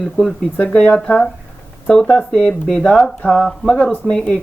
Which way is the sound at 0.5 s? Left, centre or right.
Left.